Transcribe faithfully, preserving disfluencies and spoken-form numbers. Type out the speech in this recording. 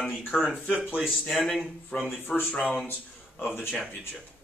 The current fifth place standing from the first rounds of the championship.